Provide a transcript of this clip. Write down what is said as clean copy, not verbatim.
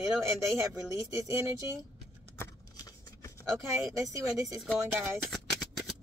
Middle, and they have released this energy. Okay, let's see where this is going, guys.